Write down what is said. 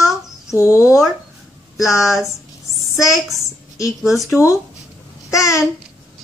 4 plus 6 equals to 10.